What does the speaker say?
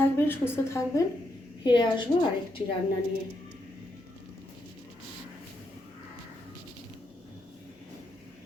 থাকবেন, সুস্থ থাকবেন। ফিরে আসবো আরেকটি রান্না নিয়ে।